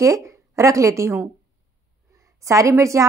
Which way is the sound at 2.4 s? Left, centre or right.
Right.